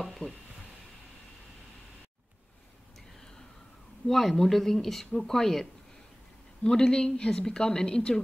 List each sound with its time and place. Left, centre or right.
0.0 s speech: centre
4.1 s a woman's voice: centre